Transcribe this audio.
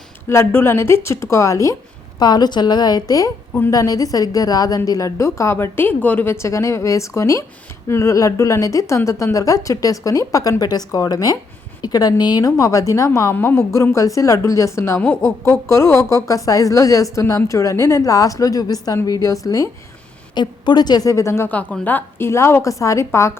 లడ్డూలు అనేది చుట్టుకోవాలి. పాలు చల్లగా అయితే ఉండ అనేది సరిగ్గా రాదండి లడ్డు. కాబట్టి గోరువెచ్చగానే వేసుకొని లడ్డూలు అనేది తొందర తొందరగా చుట్టేసుకొని పక్కన పెట్టేసుకోవడమే. ఇక్కడ నేను, మా వదిన, మా అమ్మ ముగ్గురం కలిసి లడ్డూలు చేస్తున్నాము. ఒక్కొక్కరు ఒక్కొక్క సైజులో చేస్తున్నాం చూడండి. నేను లాస్ట్లో చూపిస్తాను వీడియోస్ని. ఎప్పుడు చేసే విధంగా కాకుండా ఇలా ఒకసారి పాక.